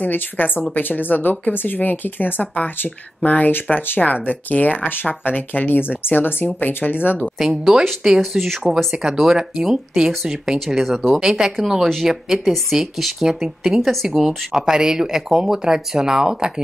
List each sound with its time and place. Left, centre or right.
0.0 s speech: left
7.3 s speech: centre
8.9 s speech: centre